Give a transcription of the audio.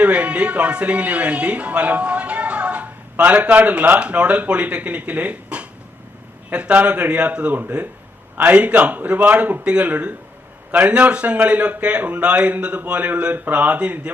വേണ്ടി കൗൺസിലിങ്ങിന് വേണ്ടി പാലക്കാടുള്ള നോഡൽ പോളിടെക്നിക്കിൽ എത്താനോ കഴിയാത്തത് കൊണ്ട് ആയിരിക്കാം ഒരുപാട് കുട്ടികളിൽ കഴിഞ്ഞ വർഷങ്ങളിലൊക്കെ ഉണ്ടായിരുന്നത് പോലെയുള്ള ഒരു പ്രാതിനിധ്യം.